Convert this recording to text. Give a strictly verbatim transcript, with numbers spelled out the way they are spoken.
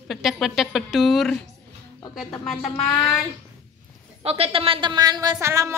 Bedek-bedek bedur. Oke teman-teman. Oke teman-teman, wassalamualaikum.